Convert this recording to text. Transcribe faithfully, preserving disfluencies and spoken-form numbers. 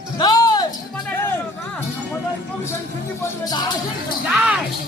டேய்! முதல்ல செஞ்சு போட்டு. டேய்.